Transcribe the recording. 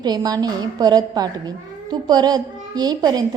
प्रेमाने परत पाठवीन. तू परत येईपर्यंत.